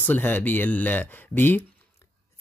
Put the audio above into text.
بال B.